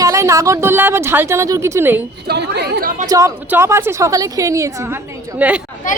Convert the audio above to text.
মেলায় নাগরদোল্লা বা ঝাল চানাচুর কিছু নেই, চপ আছে, সকালে খেয়ে নিয়েছি।